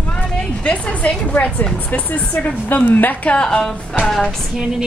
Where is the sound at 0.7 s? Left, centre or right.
Left.